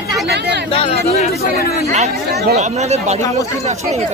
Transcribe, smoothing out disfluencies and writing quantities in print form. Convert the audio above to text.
বলো, আপনাদের বাড়ির লোক কি আসেনি?